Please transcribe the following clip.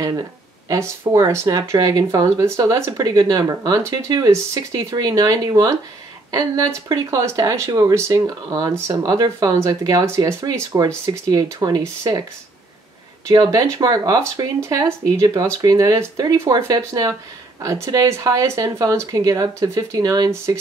And S4 Snapdragon phones, but still that's a pretty good number. AnTuTu is 6391, and that's pretty close to actually what we're seeing on some other phones, like the Galaxy S3 scored 6826. GLBenchmark off-screen test, Egypt off-screen, that is 34 FIPS now. Today's highest end phones can get up to 59,